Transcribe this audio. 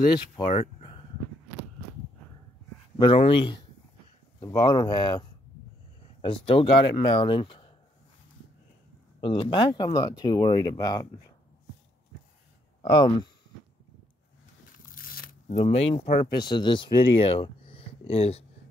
This part, but only the bottom half. I still got it mounted. But the back I'm not too worried about. The main purpose of this video is